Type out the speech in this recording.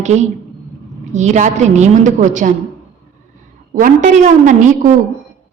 ఈ రాత్రి నీ ముందుకు వచ్చాను. ఒంటరిగా ఉన్న నీకు.